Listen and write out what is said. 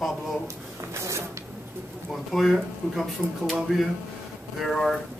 Pablo Montoya, who comes from Colombia. There are